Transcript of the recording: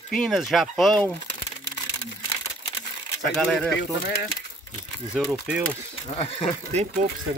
Filipinas, Japão. Essa galera toda. Também, né? Os europeus. Tem poucos.